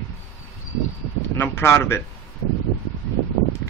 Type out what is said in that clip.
And I'm proud of it.